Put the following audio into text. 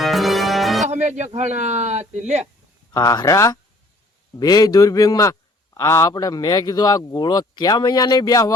અમે દેખાણા લે. હારા બે દૂરબીનમાં આ આપણે મેં કીધું આ ગોળો કેમ અહીંયા નહીં બેહવા.